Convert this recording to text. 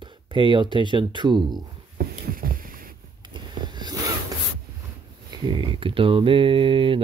Pay attention to. 오케이. 그 다음에.